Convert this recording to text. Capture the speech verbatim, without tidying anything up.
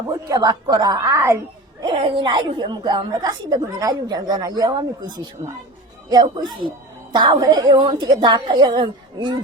বইটা বাক করা আর এদিন আইলু মুখে আমরা কাছে দেখুন আইলু জানা এও আমি কইছি শোনা, এও কইছি, তাও হে ওখান থেকে ধাক্কা।